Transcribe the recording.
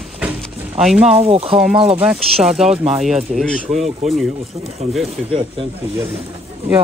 A ima ovo kao malo mekša da odmah jedeš. Vidi, kod njih 89 centi jedna. Ja.